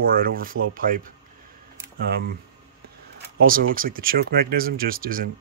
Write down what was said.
Or an overflow pipe. Also, looks like the choke mechanism just isn't